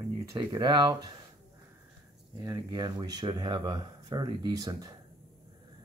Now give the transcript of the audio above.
When you take it out, and again, we should have a fairly decent